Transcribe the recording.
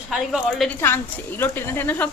শাড়িগুলো অলরেডি টানছে, এগুলো টেনে টেনে সব।